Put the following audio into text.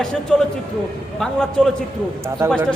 দেশের চলচ্চিত্র, বাংলার চলচ্চিত্র সুপারস্টার।